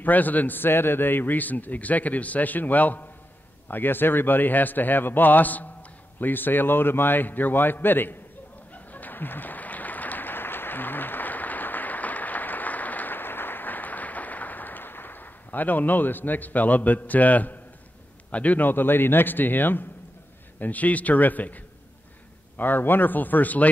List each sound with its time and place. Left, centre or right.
0.0 s a man's voice: left
8.7 s applause: left
18.3 s a man's voice: left
22.6 s a man's voice: left